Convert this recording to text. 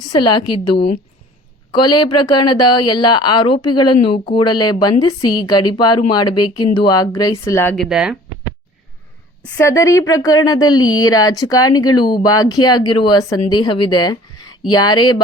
ಸೂಚಿಸಲಾಗಿದ್ದು, ಕೊಲೆ ಪ್ರಕರಣದ ಎಲ್ಲ ಆರೋಪಿಗಳನ್ನು ಕೂಡಲೇ ಬಂಧಿಸಿ ಗಡಿಪಾರು ಮಾಡಬೇಕೆಂದು ಆಗ್ರಹಿಸಲಾಗಿದೆ. ಸದರಿ ಪ್ರಕರಣದಲ್ಲಿ ರಾಜಕಾರಣಿಗಳು ಭಾಗಿಯಾಗಿರುವ ಸಂದೇಹವಿದೆ. ಯಾರೇ.